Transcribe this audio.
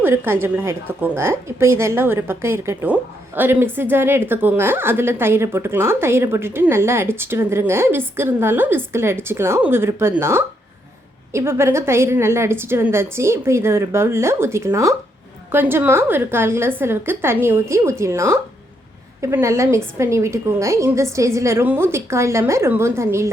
ஒரு காஞ்ச மிளகாய் எடுத்துக்கோங்க. இப்போ இதெல்லாம் ஒரு பக்கம் இருக்கட்டும். ஒரு மிக்ஸி ஜாரை எடுத்துக்கோங்க. அதில் தயிரை போட்டுக்கலாம். தயிரை போட்டுட்டு நல்லா அடிச்சுட்டு வந்துடுங்க. விஸ்க் இருந்தாலும் விஸ்கில் அடிச்சுக்கலாம், உங்கள் விருப்பம்தான். இப்போ பாருங்கள், தயிர் நல்லா அடிச்சுட்டு வந்தாச்சு. இப்போ இதை ஒரு பவுலில் ஊற்றிக்கலாம். கொஞ்சமாக ஒரு 1/4 கிளாஸ் அளவுக்கு தண்ணி ஊற்றிடலாம். இப்போ நல்லா மிக்ஸ் பண்ணி விட்டுக்கோங்க. இந்த ஸ்டேஜில் ரொம்பவும் திக்காக இல்லாமல் ரொம்பவும் தண்ணி.